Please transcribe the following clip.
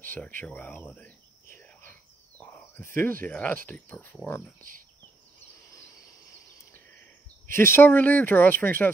sexuality. Yeah. Oh, enthusiastic performance. She's so relieved her offspring's not